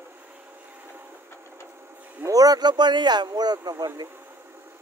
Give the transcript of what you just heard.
Murat la pani ya, murat la pani.